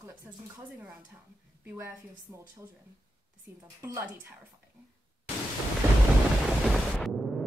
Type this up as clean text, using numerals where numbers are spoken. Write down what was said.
Apocalypse has been causing around town. Beware if you have small children. The scenes are bloody terrifying.